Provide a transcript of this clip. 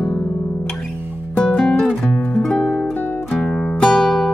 (no speech)